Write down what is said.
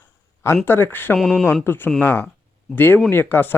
అంతరిక్షమును అంటుచున్న దేవుని యొక్క.